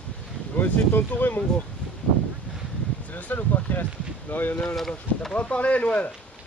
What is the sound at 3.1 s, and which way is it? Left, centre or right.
Speech, left.